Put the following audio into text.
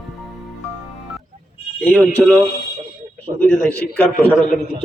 এই অঞ্চল শুধু যে শিক্ষার প্রসারের লাগি।